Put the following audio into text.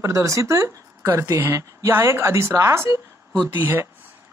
प्रदर्शित करते हैं। यह एक अदिश राशि होती है।